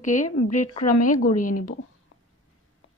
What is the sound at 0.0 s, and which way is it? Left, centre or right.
A woman's voice, left.